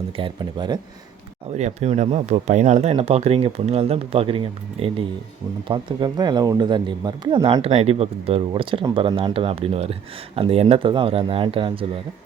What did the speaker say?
வந்து கேர் பண்ணிப்பார். அவர் எப்பயும் விடாமல், அப்போ பையனால் தான் என்ன பார்க்குறீங்க, பொண்ணுனால தான் இப்படி பார்க்குறீங்க அப்படின்னு. ஏண்டி உன்னை பார்த்துக்கிறது தான் எல்லாம் ஒன்று தான், நீ மறுபடியும் அந்த ஆண்டனா எட்டி பார்க்குது பாரு, உடச்சிட்றேன் பாரு அந்த ஆண்டனா அப்படின்னு. அந்த எண்ணத்தை தான் அவர் அந்த ஆண்டனான்னு சொல்லுவார்.